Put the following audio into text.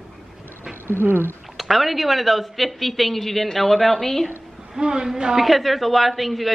I want to do one of those 50 things you didn't know about me. Oh, no. Because there's a lot of things you guys